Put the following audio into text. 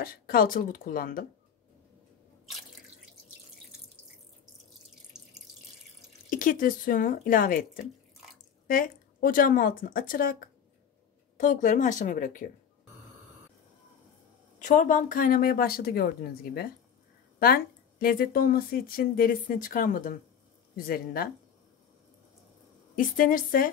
Kalçalı but kullandım. 2 litre suyumu ilave ettim. Ve ocağımın altını açarak tavuklarımı haşlamaya bırakıyorum. Çorbam kaynamaya başladı gördüğünüz gibi. Ben lezzetli olması için derisini çıkarmadım üzerinden. İstenirse